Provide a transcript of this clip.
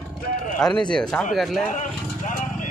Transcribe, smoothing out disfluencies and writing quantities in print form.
அருணேஷ் சாப்பிட்டு காட்டல.